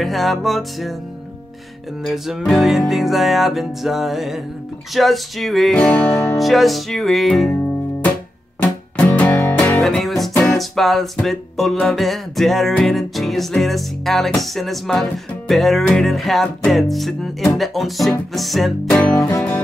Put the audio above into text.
Hamilton, and there's a million things I haven't done, but just you wait, just you wait. When he was 10, his father split bowl of it, dead and 2 years later, see Alex and his mother bedridden, half dead, sitting in their own sick vicinity.